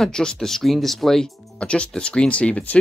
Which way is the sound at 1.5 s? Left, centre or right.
Left.